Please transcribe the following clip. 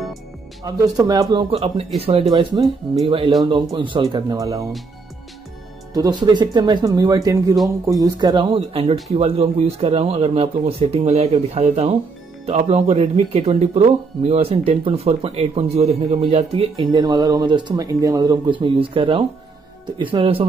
अब दोस्तों मैं आप लोगों को अपने इस वाले डिवाइस में MIUI 11 रोम को इंस्टॉल करने वाला हूँ। तो दोस्तों देख सकते हैं मैं इसमें MIUI 10 की रोम को यूज़ कर रहा हूँ, एंड्रॉइड की वाली रोम को यूज़ कर रहा हूँ। अगर मैं आप लोगों को सेटिंग में ले आकर दिखा देता हूँ तो आप लोगों को Redmi K20 Pro MIUI version 10.4.8.0 देखने को मिल जाती है। इंडियन वाला रोम है दोस्तों, मैं इंडियन वाला रोम को इसमें यूज़ कर रहा हूँ। तो इसमें दोस्तों।